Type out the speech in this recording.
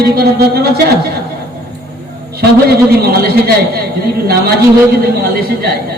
তৈরি করার দরকার আছে? আর সহজে যদি মাল এসে যায়, যদি একটু নামাজি হয়ে যদি মাল এসে যায়।